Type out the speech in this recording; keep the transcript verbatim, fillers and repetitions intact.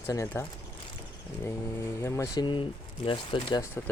अडचण येता. आणि हे मशीन जास्तीत जास्त.